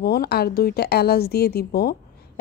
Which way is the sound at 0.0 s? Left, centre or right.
Left.